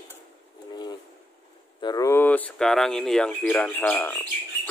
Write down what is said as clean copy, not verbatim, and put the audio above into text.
Ini. Terus sekarang ini yang piranha.